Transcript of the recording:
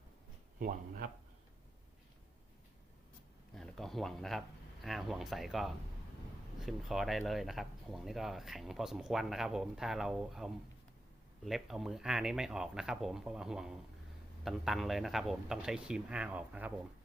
ห่วงนะครับ แล้วก็ห่วงนะครับห่วงใส่ก็ ขึ้นคอได้เลยนะครับ ห่วงนี้ก็แข็งพอสมควรนะครับ ผมถ้าเราเอา เล็บเอามืออ้านี้ไม่ออกนะครับ ผมเพราะว่าห่วง ตันๆเลยนะครับ ผมต้องใช้ครีมอ้าออกนะครับ ผม